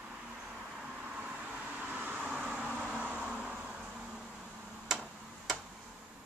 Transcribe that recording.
(no speech)